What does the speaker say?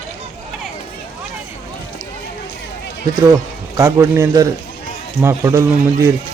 મિત્રો, કાગવડની અંદર માં ખોડલનું મંદિર.